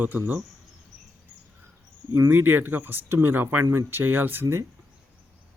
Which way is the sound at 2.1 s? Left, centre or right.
Right.